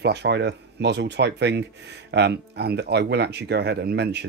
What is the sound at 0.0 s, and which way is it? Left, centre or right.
Speech, right.